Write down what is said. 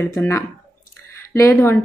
వెళుతున్నా. లేదు అంటే.